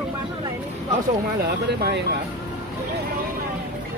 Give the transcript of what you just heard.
เขาส่งมาเหรอไม่ได้มาเองเหรอ?